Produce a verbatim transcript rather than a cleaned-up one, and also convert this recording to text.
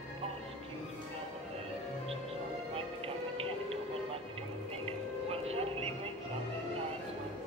Ask you to burn the and so on. It might become mechanical, one might become a beggar. One suddenly wakes up and finds one.